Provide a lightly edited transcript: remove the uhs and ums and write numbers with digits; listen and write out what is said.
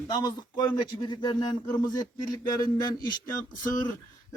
Damızlık koyun keçi birliklerinden, kırmızı et birliklerinden, işte sığır.